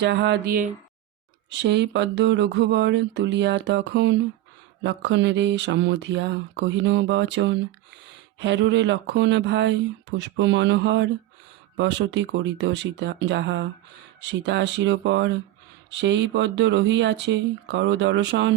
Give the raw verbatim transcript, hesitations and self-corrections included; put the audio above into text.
যাহা দিয়ে। সেই পদ্ম রঘুবর তুলিয়া তখন লক্ষণেরে সম্বোধিয়া কহিল বচন, হেরোরে লক্ষণ ভাই পুষ্প মনোহর, বসতি করিত সীতা যাহা সীতা শিরপর, সেই পদ্ম রহিয়াছে কর দর্শন।